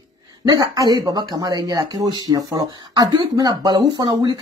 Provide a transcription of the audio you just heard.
Ne ka are ye Baba Kamara ye ɲɛ la, a kɛra o siɲɛ fɔlɔ. A don tun bɛna balawu fana wuli.